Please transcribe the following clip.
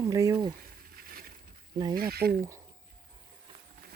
เร็ว ไหนล่ะปู